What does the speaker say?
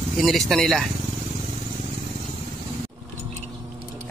Inilis na nila.